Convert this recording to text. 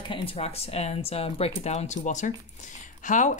Can interact and break it down to water. However,